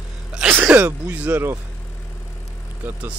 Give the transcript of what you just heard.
Будь здоров.